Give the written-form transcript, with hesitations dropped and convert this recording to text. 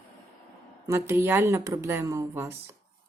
Матеріальна проблема у вас.